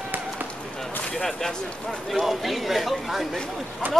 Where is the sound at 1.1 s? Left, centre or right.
Centre.